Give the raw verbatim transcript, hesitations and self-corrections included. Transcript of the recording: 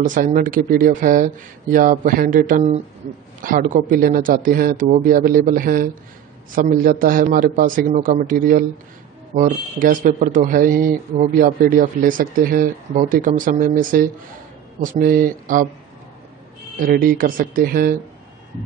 Assignment की PDF है या आप hand written hard copy लेना चाहते हैं तो वो भी अवेलेबल हैं। सब मिल जाता है हमारे पास इग्नू का मटेरियल। और गैस पेपर तो है ही, वो भी आप पीडीएफ ले सकते हैं बहुत ही कम समय में से, उसमें आप रेडी कर सकते हैं।